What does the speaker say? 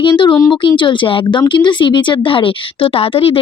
কিন্তু room booking চলছে, একদম কিন্তু সি বিচের ধারে। তো তাড়াতাড়ি।